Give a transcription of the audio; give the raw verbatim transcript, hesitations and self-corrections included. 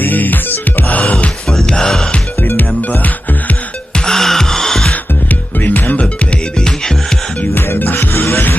Oh, for love. Remember? Oh, remember, baby, you had me pleading.